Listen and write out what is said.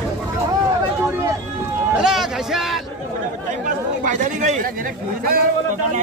फायदा नाही काही.